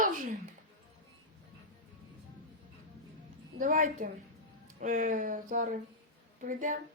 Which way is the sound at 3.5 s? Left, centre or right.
Right.